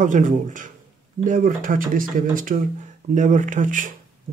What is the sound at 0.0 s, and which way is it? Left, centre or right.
Speech, right.